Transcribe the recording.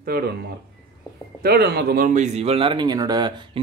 Third one mark. Third one mark ரொம்ப ரொம்ப easy. இவ்வளோ நேரம் நீங்கள் என்னோட.